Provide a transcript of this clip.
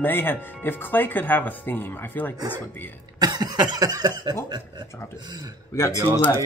Mayhem. If Clay could have a theme, I feel like this would be it. Oh, dropped it. We got two left.